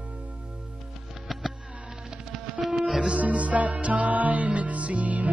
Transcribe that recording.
Ever since that time it seems.